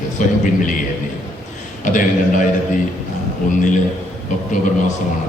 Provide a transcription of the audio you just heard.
സ്വയം പിൻവലിക്കുകയായിരുന്നു. അദ്ദേഹം 2001 ഒക്ടോബർ മാസമാണ്.